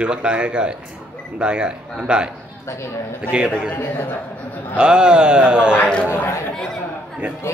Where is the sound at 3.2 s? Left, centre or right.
Centre.